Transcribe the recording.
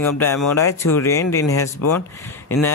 Of the Amorites who reigned in Heshbon. In